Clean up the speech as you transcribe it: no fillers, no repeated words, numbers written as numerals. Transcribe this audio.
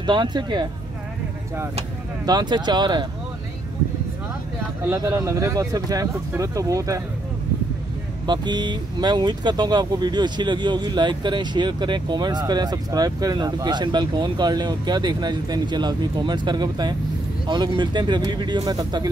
दांत से क्या है? चार। दांत से चार है। अल्लाह ताला नज़र बद से बचाएँ। खूबसूरत तो बहुत है। बाकी मैं उम्मीद करता हूँ कि आपको वीडियो अच्छी लगी होगी। लाइक करें, शेयर करें, कमेंट्स करें, सब्सक्राइब करें, नोटिफिकेशन बेल को ऑन कर लें। और क्या देखना चाहते हैं नीचे लाजमी कमेंट्स करके बताएं। हम लोग मिलते हैं फिर अगली वीडियो में, तब तक।